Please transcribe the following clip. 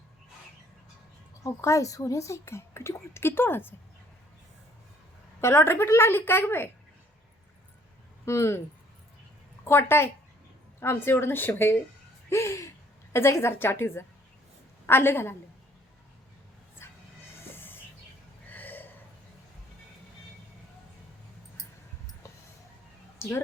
अहो काय सोन्याचं आहे काय? किती किती तोळाचं आहे? काय लॉटरी पेटी लागली काय ग बाई? खोटं आहे आमचं, एवढं नशीब आहे. जा की जरा चहा ठेव जा. आलं घाल, आलं. घर.